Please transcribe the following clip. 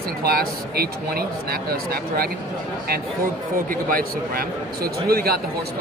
In class 820 Snapdragon and 4 gigabytes of RAM. So it's really got the horsepower.